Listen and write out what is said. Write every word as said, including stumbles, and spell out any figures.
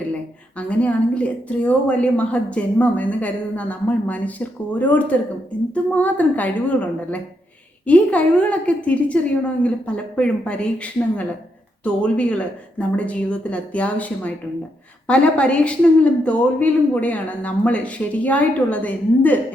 അല്ലേ? അങ്ങനെയാണെങ്കിൽ എത്രയോ വലിയ മഹത് ജന്മം എന്ന് കരുതുന്ന നമ്മൾ മനുഷ്യർക്ക് ഓരോരുത്തർക്കും എന്തുമാത്രം കഴിവുകളുണ്ടല്ലേ? ഈ കഴിവുകളൊക്കെ തിരിച്ചറിയണമെങ്കിൽ പലപ്പോഴും പരീക്ഷണങ്ങൾ, തോൽവികൾ നമ്മുടെ ജീവിതത്തിൽ അത്യാവശ്യമായിട്ടുണ്ട്. പല പരീക്ഷണങ്ങളും തോൽവിയിലും കൂടെയാണ് നമ്മൾ ശരിയായിട്ടുള്ളത് എന്ത്.